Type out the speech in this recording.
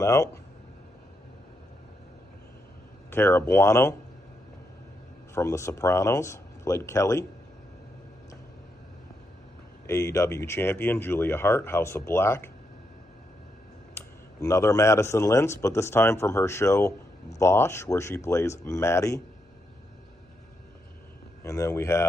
Out. Cara Buono from The Sopranos played Kelly. AEW champion Julia Hart, House of Black. Another Madison Lintz, but this time from her show Bosch, where she plays Maddie. And then we have